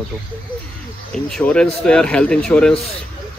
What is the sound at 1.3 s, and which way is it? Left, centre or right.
Speech, centre.